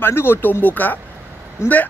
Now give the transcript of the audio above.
Bandi kotomboka nde.